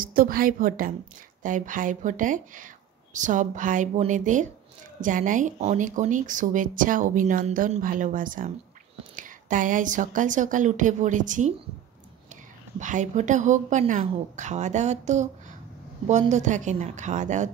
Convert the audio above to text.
তো ভাইফোঁটা, তাই ভাইফোঁটায় সব ভাই বোনেদের জানাই অনেক অনেক শুভেচ্ছা, অভিনন্দন, ভালোবাসা। তাই আজ সকাল সকাল উঠে পড়েছি। ভাইফোঁটা হোক বা না হোক, খাওয়া দাওয়া তো বন্ধ থাকে না, খাওয়া দাওয়া।